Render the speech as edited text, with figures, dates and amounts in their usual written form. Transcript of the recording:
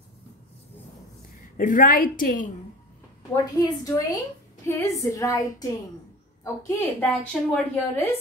Writing. What he is doing? He is writing. Okay, the action word here is